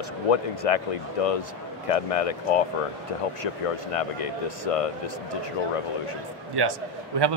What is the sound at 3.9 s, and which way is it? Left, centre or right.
Speech, left.